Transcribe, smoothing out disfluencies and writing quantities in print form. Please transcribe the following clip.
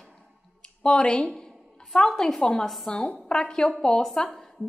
Porém, falta informação para que eu possa